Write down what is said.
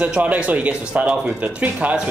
A trial deck, so he gets to start off with the 3 cards.